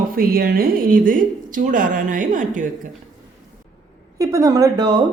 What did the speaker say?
Of ചെയ്യാണ്. ഇനി ഇത് ചൂടാറാനായി മാറ്റി വെക്കുക. ഇപ്പോൾ നമ്മൾ ഡോ